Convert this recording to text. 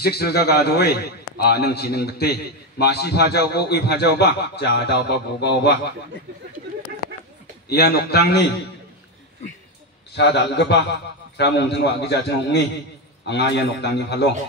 Gisik silga gadoe, a·ning chining bite, ma·sipajaoba, uipajaoba, jadaoba, bobaoba. Ia noktangni kra dal·gipa, kra mongting wa·gijating ong·e, anga ia noktangni palo.